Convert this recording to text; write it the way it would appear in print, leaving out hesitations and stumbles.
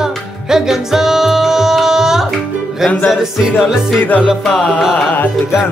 হে গঞ্জা, গঞ্জার সিদল সিদল পাত।